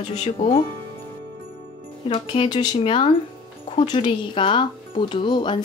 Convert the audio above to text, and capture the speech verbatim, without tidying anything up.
주시고 이렇게 해주시면 코 줄이기가 모두 완성.